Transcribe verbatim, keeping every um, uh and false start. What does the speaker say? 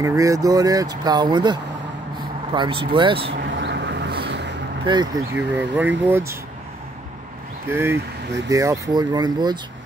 The rear door there, it's a power window, privacy glass. Okay, here's your uh, running boards. Okay, they are Ford running boards.